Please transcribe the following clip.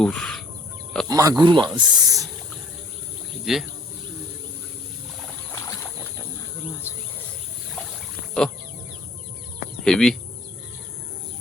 মাগুর মাছ, এই যে। ও হেভি।